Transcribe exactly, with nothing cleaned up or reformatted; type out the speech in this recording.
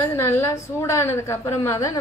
அது நல்லா சூடானதுக்கு அப்புறமா தான்.